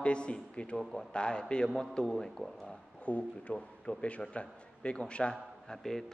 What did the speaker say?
Peb xim kws rua kom tav, peb yuav muab tu kom huv kws rua peb suav dlawg. Peb koom sab, peb.